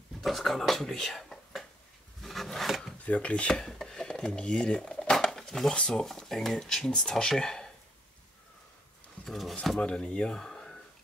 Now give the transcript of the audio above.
Das kann natürlich wirklich in jede noch so enge Jeanstasche. Was haben wir denn hier?